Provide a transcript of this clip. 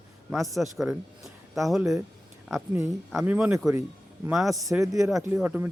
মাছ চাষ করেন, তাহলে আমি মনে করি মাছ ছেড়ে দিয়ে রাখলে অটোমেটিক।